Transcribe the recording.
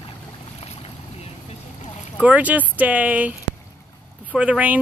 Gorgeous day before the rain.